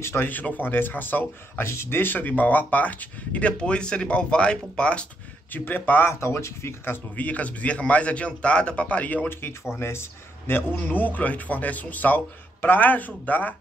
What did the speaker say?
Então a gente não fornece ração, a gente deixa o animal à parte e depois esse animal vai para o pasto de pré-parto, onde que fica com as novilhas, com as bezerras mais adiantada para parir, onde que a gente fornece, né, o núcleo, a gente fornece um sal para ajudar.